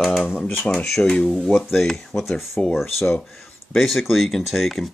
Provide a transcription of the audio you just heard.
I just want to show you what they're for. So basically you can take and